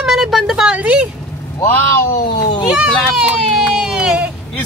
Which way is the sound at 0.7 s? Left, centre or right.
Centre.